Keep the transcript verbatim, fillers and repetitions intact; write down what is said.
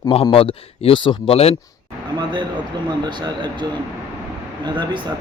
মোহাম্মদ ইউসুফ বলেন, আমাদের অত্র মাদ্রাসার একজন মেধাবী ছাত্র।